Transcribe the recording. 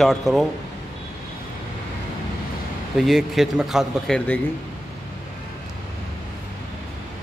Start करो तो ये खेत में खाद बखेर देगी।